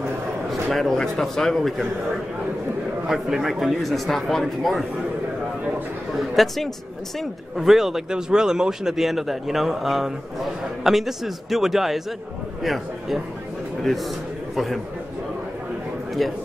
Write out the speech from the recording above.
Just glad all that stuff's over. We can hopefully make the news and start fighting tomorrow. That seemed real, like there was real emotion at the end of that, you know? I mean, this is do or die, is it? Yeah. Yeah. It is for him. Yeah.